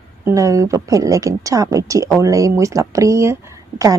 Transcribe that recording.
នៅប្រភេទលេកញ្ចប់ដូចជាអូឡេមួយស្លាបព្រា។